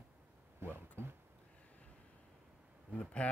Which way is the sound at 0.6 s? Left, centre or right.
Right.